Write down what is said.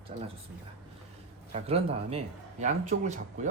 잘라줬습니다. 자, 그런 다음에 양쪽을 잡고요.